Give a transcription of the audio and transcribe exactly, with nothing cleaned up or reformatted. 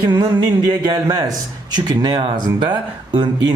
Nın, nin diye gelmez. Çünkü ne ağzında ın, in.